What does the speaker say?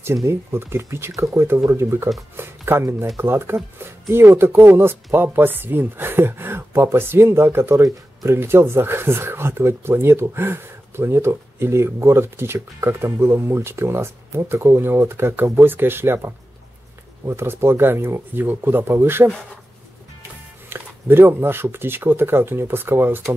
Стены. Вот кирпичик какой-то вроде бы как каменная кладка. И вот такой у нас Папа Свин. Папа Свин, да, который прилетел захватывать планету. Планету или город птичек, как там было в мультике у нас. Вот такой у него вот такая ковбойская шляпа. Вот располагаем его куда повыше. Берем нашу птичку, вот такая вот у нее пусковая установка.